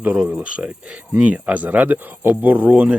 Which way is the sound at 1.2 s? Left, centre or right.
Right.